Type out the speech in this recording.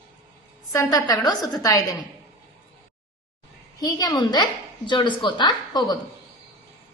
Centre ತಗಡು ಸುತ್ತಾ ಇದ್ದೇನೆ. ಹೀಗೆ ಮುಂದೆ ಜೋಡಿಸ್ಕೋತಾ ಹೋಗೋದು.